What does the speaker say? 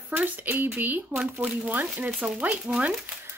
First AB 141, and it's a white one.